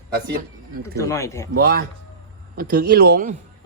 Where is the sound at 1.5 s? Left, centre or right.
Right.